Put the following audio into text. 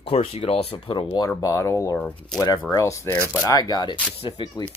Of course, you could also put a water bottle or whatever else there, but I got it specifically.